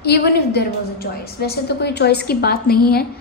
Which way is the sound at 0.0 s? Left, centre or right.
Left.